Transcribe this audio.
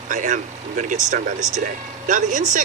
I am. I'm going to get stung by this today. Now, the insect